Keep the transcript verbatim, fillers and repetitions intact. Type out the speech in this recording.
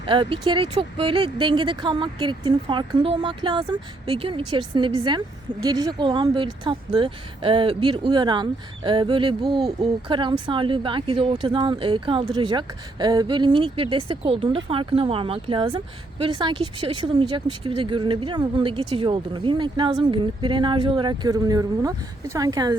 Bir kere çok böyle dengede kalmak gerektiğinin farkında olmak lazım ve gün içerisinde bize gelecek olan böyle tatlı bir uyaran, böyle bu karamsarlığı belki de ortadan kaldıracak böyle minik bir destek olduğunda farkına varmak lazım. Böyle sanki hiçbir şey aşılamayacakmış gibi de görünebilir ama bunda geçici olduğunu bilmek lazım. Günlük bir enerji olarak yorumluyorum bunu. Lütfen kendinize